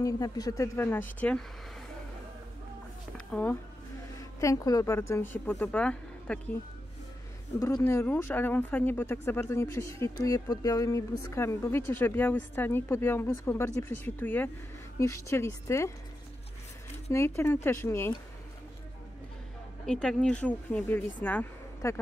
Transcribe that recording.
Niech napisze T12. O, ten kolor bardzo mi się podoba. Taki brudny róż, ale on fajnie, bo tak za bardzo nie prześwituje pod białymi bluzkami. Bo wiecie, że biały stanik pod białą bluzką bardziej prześwituje niż cielisty. No i ten też mniej. I tak nie żółknie bielizna. Taka.